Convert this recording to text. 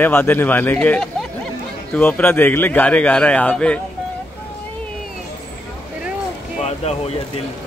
वादे निभाने के, तू अपना देख ले, गाने गा रहा है यहाँ पे। वादा हो या दिल।